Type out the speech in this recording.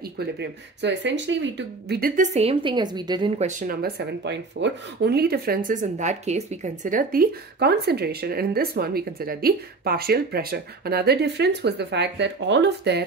Equilibrium. So essentially we did the same thing as we did in question number 7.4. Only difference is in that case we considered the concentration, and in this one we considered the partial pressure. Another difference was the fact that all of their